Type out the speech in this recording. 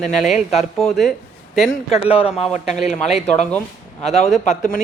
நிலையில் தற்போது தென் கடலோர மாவட்டங்களில் மழை தொடங்கும். அதாவது 10 மணி.